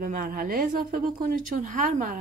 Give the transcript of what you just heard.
به مرحله اضافه بکنید، چون هر مرحله.